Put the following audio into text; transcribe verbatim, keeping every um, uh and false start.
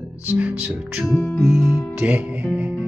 So truly dead.